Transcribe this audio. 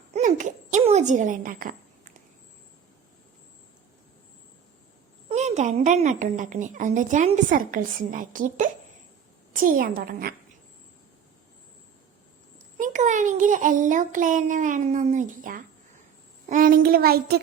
നമുക്ക് ഇമോജികൾ ഉണ്ടാക്കാം. ഞാൻ രണ്ടെണ്ണായിട്ട് ഉണ്ടാക്കണേ, അതുകൊണ്ട് രണ്ട് സർക്കിൾസ് ഉണ്ടാക്കിയിട്ട് ചെയ്യാൻ തുടങ്ങാം. നിങ്ങൾക്ക് വേണമെങ്കിൽ യെല്ലോ ക്ലേ തന്നെ വേണമെന്നൊന്നുമില്ല, വേണമെങ്കിൽ വൈറ്റ്.